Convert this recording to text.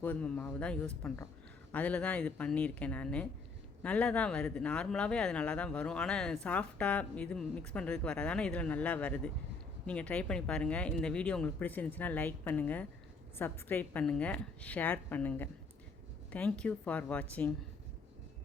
கோதுமை மாவு தான் யூஸ் பண்ணுறோம். அதில் தான் இது பண்ணியிருக்கேன் நான். நல்லா தான் வருது. நார்மலாகவே அது நல்லா தான் வரும். ஆனால் சாஃப்டாக இது மிக்ஸ் பண்ணுறதுக்கு வராது. ஆனால் இதில் நல்லா வருது. நீங்கள் ட்ரை பண்ணி பாருங்கள். இந்த வீடியோ உங்களுக்கு பிடிச்சிருந்துச்சுன்னா லைக் பண்ணுங்கள், சப்ஸ்கிரைப் பண்ணுங்கள், ஷேர் பண்ணுங்கள். Thank you for வாட்சிங்.